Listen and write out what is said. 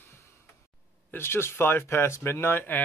It's just 5 past midnight,